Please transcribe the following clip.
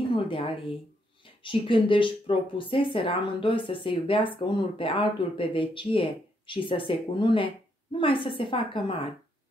De al ei. Și când își propuseseră amândoi să se iubească unul pe altul pe vecie și să se cunune, numai să se facă mari.